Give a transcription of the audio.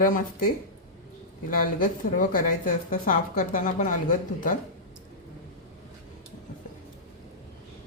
गरम असते, तिला अलगद सर्व करायचं असतं. साफ करताना पण अलगद धुतात.